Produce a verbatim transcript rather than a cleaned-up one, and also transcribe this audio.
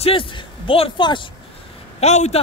Acest borfaș. Ia uite.